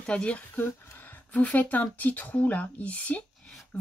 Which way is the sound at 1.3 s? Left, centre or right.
Left.